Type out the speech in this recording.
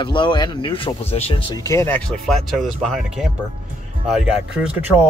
Low and a neutral position, so you can actually flat tow this behind a camper. You got cruise control.